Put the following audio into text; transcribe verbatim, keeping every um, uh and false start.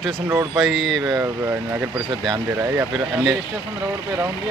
Station road पर ही नगर परिषद ध्यान दे रहा है या फिर अन्य? स्टेशन रोड पे राउंड।